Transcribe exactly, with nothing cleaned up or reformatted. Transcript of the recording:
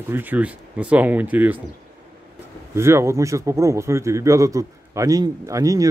Включусь на самом интересном. Друзья, вот мы сейчас попробуем. Посмотрите, ребята тут, они, они не